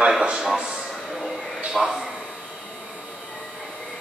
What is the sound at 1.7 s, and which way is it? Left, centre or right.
Speech, centre.